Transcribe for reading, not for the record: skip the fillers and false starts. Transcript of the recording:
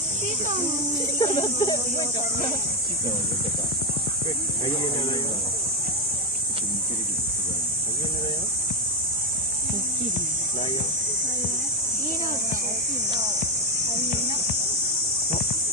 チーターの模様だね。チーターは動いた。ハイエナだよ。ちょっと似てるけど違う。ハイエナだよ。ライオン。ハイエナ。